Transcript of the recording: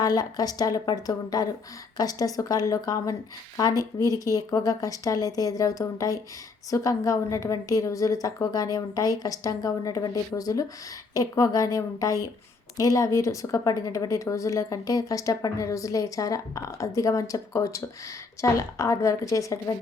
చాలా కష్టాలు పడుతూ ఉంటారు. కష్ట సుఖాల్లో కామన్. కానీ వీరికి ఎక్కువగా కష్టాలు అయితే ఎదురవుతూ ఉంటాయి. సుఖంగా ఉన్నటువంటి రోజులు తక్కువగానే ఉంటాయి. కష్టంగా ఉన్నటువంటి రోజులు ఎక్కువగానే ఉంటాయి. ఇలా వీరు సుఖపడినటువంటి రోజుల కంటే కష్టపడిన రోజులే చాలా అధికమని చెప్పుకోవచ్చు. చాలా హార్డ్ వర్క్ చేసేటువంటి.